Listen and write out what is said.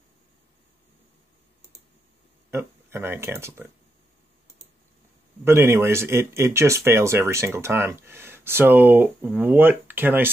Oh, and I canceled it. But anyways, it just fails every single time. So what can I